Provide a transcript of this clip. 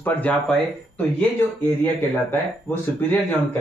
पर जा पाए, तो ये जो एरिया कहलाता है वो सुपीरियर जोन।